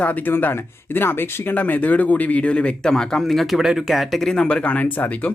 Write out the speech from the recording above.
സാധിക്കുന്നതാണ്. ഇതിന് അപേക്ഷിക്കേണ്ട മെത്തേഡ് കൂടി വീഡിയോയിൽ വ്യക്തമാക്കാം. നിങ്ങൾക്കിവിടെ ഒരു കാറ്റഗറി നമ്പർ കാണാൻ സാധിക്കും.